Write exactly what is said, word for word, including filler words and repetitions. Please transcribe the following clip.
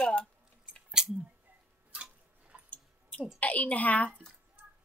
Eight and a half.